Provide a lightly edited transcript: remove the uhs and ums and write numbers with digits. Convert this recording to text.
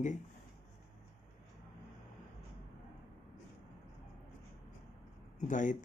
Gayatri.